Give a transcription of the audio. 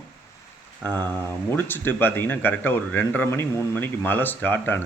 முடிச்சுட்டு பார்த்தீங்கன்னா கரெக்டாக ஒரு 2:30 மணி 3 மணிக்கு மழை ஸ்டார்ட் ஆனது.